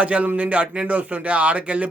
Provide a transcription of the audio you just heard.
నుండి అటు నుండి వస్తుంటే ఆడకెళ్ళి.